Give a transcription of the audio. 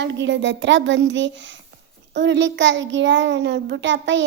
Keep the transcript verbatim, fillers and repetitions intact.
ಗಿಡದ ಹತ್ರ ಬಂದ್ವಿ. ಹುರುಳಿಕಾಳು ಗಿಡ ನೋಡ್ಬಿಟ್ಟು ಅಪ್ಪ.